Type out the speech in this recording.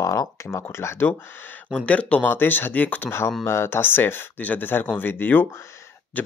Voilà كيما كنت تلاحظوا. وندير الطوماطيش هذه كنت محرم تاع الصيف، déjà درتها لكم فيديو.